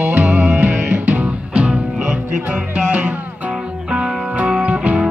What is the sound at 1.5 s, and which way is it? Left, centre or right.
Music, centre.